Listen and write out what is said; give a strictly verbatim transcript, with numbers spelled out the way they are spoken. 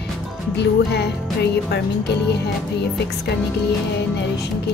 Glue है, फिर ये पर्मिंग के लिए है, फिर ये फिक्स करने के लिए है, नरिशिंग के।